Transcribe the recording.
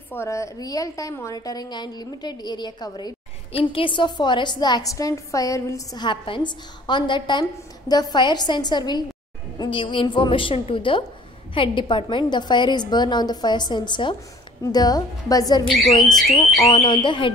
For a real-time monitoring and limited area coverage. In case of forest, the accident fire will happens. On that time, the fire sensor will give information to the head department. The fire is burned on the fire sensor. The buzzer will going to on the head.